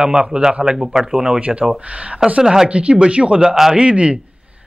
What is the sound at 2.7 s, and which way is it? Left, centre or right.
Speech, right.